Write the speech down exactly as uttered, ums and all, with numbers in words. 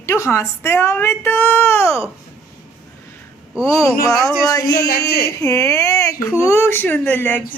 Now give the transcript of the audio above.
একটু হাসতে হবে তো। ও বাবা, হ্যাঁ, খুব সুন্দর লাগছে।